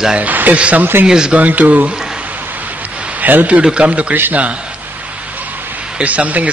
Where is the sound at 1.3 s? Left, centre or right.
Right.